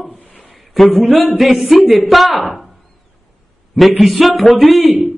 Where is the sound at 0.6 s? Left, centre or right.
Centre.